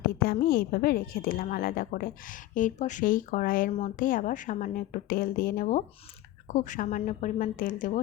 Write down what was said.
বাটিতে আমি এইভাবে রেখে দিলাম আলাদা করে। এরপর সেই কড়াইয়ের মধ্যেই আবার সামান্য একটু তেল দিয়ে নেব। খুব সামান্য পরিমাণ তেল দেবো।